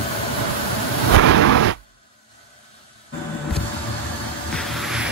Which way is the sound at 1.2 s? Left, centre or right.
Right.